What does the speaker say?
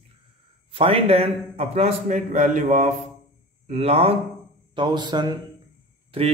Find an approximate value of log 1003.